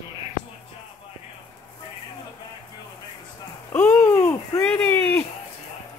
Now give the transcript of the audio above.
Ooh, pretty.